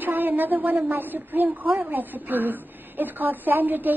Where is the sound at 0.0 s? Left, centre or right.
Right.